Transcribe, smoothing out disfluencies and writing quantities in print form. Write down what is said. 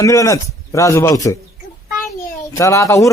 मिळणच राजू भाऊच. चला आता.